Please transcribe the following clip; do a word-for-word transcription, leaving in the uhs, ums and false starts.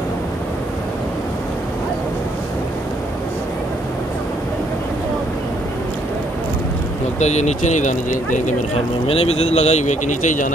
लगता है ये नीचे नहीं जाने देंगे मेरे ख्याल में। मैंने भी जिद लगाई हुई है कि नीचे ही जाना।